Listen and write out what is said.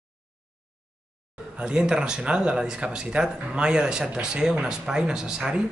El Dia Internacional de la Discapacitat mai ha deixat de ser un espai necessari.